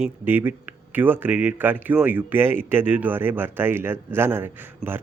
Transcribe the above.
Debit किंवा credit card किंवा UPI इत्यादीद्वारे भरता येईल जाणार आहे.